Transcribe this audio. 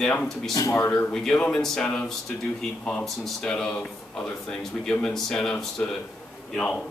Them to be smarter. We give them incentives to do heat pumps instead of other things. We give them incentives to, you know,